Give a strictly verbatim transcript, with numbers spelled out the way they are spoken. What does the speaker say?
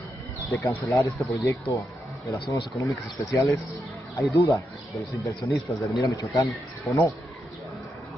De cancelar este proyecto de las zonas económicas especiales, hay duda de los inversionistas de venir a Michoacán o no.